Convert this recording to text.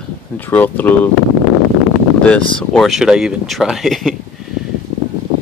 Drill through this, or should I even try?